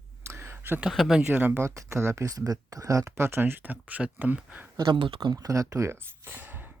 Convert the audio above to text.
Że trochę będzie roboty, to lepiej sobie trochę odpocząć tak przed tą robótką, która tu jest.